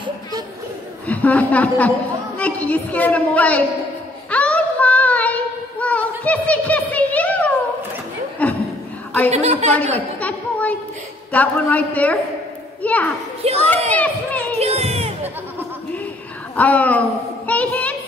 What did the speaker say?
Nikki, you scared him away. Oh my. Well, kissy, kissy you. All right, who are you flirting with? That boy. That one right there? Yeah. Kill him. Kiss me. Kill him. Oh. Hey, handsome.